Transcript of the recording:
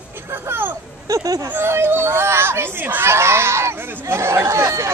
Are you being shy? That is unlike you.